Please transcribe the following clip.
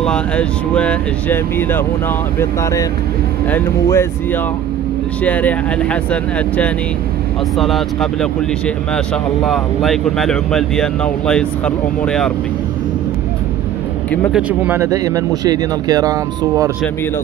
الله أجواء جميلة هنا بالطريق الموازية لشارع الحسن الثاني. الصلاة قبل كل شيء ما شاء الله. الله يكون مع العمال ديالنا والله يسخر الأمور يا ربي. كما كتشوفوا معنا دائما مشاهدينا الكرام صور جميلة.